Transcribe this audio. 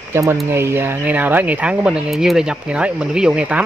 Cho mình ngày nào đó, ngày tháng của mình là ngày nhiêu thì nhập ngày đó, mình ví dụ ngày 8.